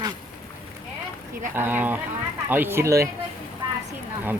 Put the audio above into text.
เอาอีกชิ้นเลย เอาชิ้นเนาะ เอา